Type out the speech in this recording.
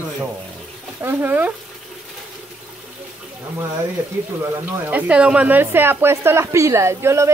Vamos a dar ese título a la Noe. Este don Manuel se ha puesto las pilas. Yo lo veo.